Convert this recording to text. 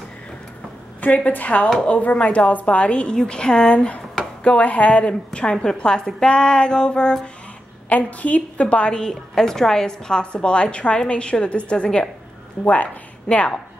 Drape a towel over my doll's body. You can go ahead and try and put a plastic bag over and keep the body as dry as possible. I try to make sure that this doesn't get wet. Now,